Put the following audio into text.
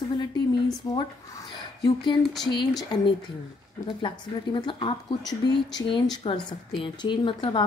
Flexibility means what? You can change anything. मतलब flexibility मतलब आप कुछ भी चेंज कर सकते हैं। चेंज मतलब आप।